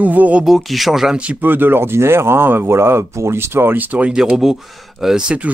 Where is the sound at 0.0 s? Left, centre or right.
Right.